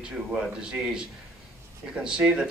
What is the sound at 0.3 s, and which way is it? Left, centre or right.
A man's voice, centre.